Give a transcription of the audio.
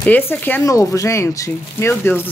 Esse aqui é novo, gente. Meu Deus do